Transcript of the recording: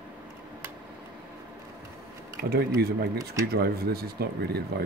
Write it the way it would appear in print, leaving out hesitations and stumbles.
I don't use a magnet screwdriver for this, it's not really advised.